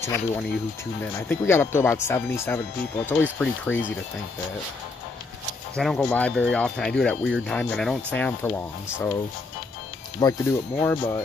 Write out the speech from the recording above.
And every one of you who tuned in. I think we got up to about 77 people. It's always pretty crazy to think that. Because I don't go live very often. I do it at weird times and I don't stay on for long. So I'd like to do it more, but.